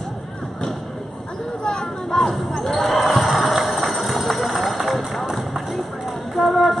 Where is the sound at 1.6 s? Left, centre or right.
Centre.